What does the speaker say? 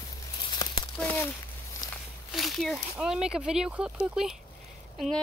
Bring him into here. I'll only make a video clip quickly, and then.